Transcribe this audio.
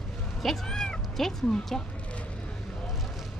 Тятя, тятенька.